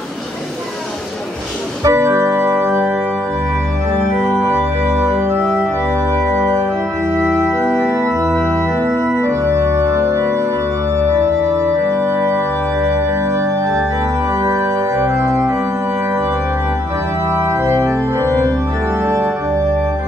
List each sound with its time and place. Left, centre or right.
1.9 s music: right
7.4 s organ: centre
9.2 s organ: right
14.4 s organ: right
17.6 s organ: right